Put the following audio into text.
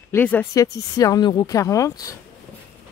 Les assiettes ici à 1,40 €.